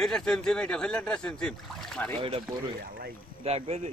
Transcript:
এটা same same, এটা ফেলাটা same same. মারে। এটা বড়। দেখবে।